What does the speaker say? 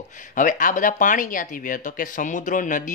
હવે આ બધા પાણી ક્યાંથી પીવે? તો કે સમુદ્રો, નદી.